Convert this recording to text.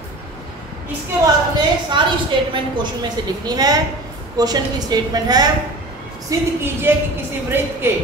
इसके बाद हमने सारी स्टेटमेंट क्वेश्चन में से लिखनी है। क्वेश्चन की स्टेटमेंट है, सिद्ध कीजिए कि किसी वृत्त के।